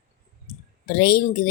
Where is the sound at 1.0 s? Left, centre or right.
Left.